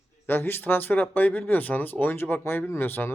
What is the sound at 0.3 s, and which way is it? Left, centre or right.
Speech, left.